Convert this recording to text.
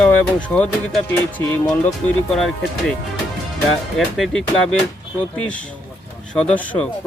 এবং সহযোগিতা পেয়েছি এই মণ্ডপ তৈরি করার ক্ষেত্রে। অ্যাথলেটিক ক্লাবের প্রতি সদস্য।